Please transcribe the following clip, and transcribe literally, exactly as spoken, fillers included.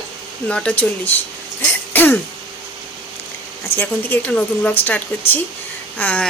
নটা চল্লিশ। আজকে এখন থেকে একটা নতুন ব্লগ স্টার্ট করছি। আর।